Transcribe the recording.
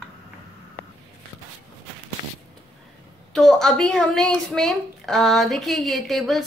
तो अभी हमने इसमें देखिए ये टेबल